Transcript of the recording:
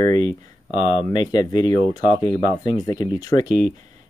Make that video talking about things that can be tricky.